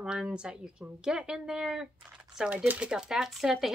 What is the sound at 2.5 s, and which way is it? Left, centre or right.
Speech, right.